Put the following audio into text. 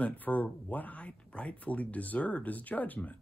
For what I rightfully deserved as judgment.